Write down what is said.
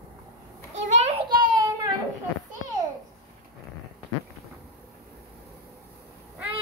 He better get in on his shoes.